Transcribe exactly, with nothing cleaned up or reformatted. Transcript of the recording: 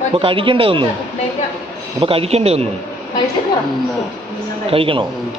അപ്പൊ കഴിക്കണ്ടേ ഒന്നും? അപ്പൊ കഴിക്കണ്ടേ ഒന്നും? കഴിക്കണോ?